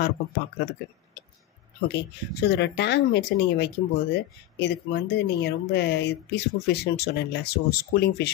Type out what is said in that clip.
இருக்கும் பார்க்குறதுக்கு. Okay, so இதோட டேங்க் மேட்ஸை நீங்கள் வைக்கும்போது இதுக்கு வந்து நீங்கள் ரொம்ப இது பீஸ்ஃபுல் ஃபிஷ்ஷுன்னு சொன்னேன்ல, so schooling fish.